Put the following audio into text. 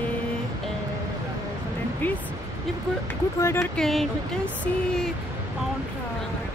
Golden Beach. If good weather we can see Mount.